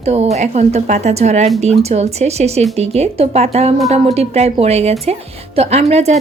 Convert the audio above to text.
তো এখন তো পাতা ঝরার দিন চলছে শেষের দিকে, তো পাতা মোটামুটি প্রায় পড়ে গেছে। তো আমরা